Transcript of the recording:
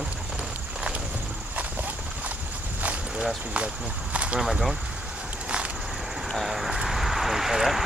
What else would you like to know? Where am I going? You want to try that?